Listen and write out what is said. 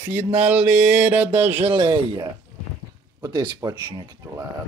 Finaleira da geleia. Botei esse potinho aqui do lado.